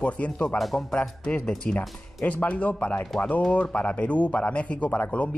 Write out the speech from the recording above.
Para compras desde China. Es válido para Ecuador, para Perú, para México, para Colombia.